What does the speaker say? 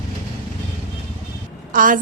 आज.